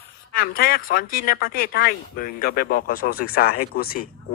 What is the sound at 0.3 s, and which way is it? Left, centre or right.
Speech, left.